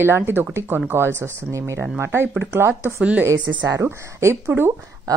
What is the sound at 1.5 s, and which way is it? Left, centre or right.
Speech, right.